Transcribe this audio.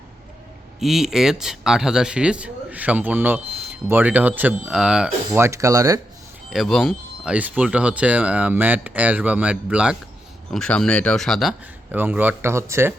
EH 8000 series. সম্পূর্ণ বডিটা হচ্ছে হোয়াইট কালারের এবং স্পুলটা হচ্ছে ম্যাট অ্যাশ বা ম্যাট ব্ল্যাক এবং সামনে এটাও সাদা এবং রডটা হচ্ছে।